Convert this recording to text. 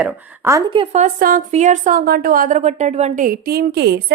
అందుకే first song fear song అంటూ అదరగొట్టినటువంటి team కి.